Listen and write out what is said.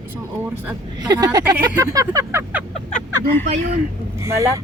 Isang oras at kalahati. Doon pa yun. Malaki.